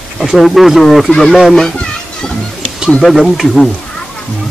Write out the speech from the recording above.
Hata ugonjwa wa kina mama kimbaga mti huu.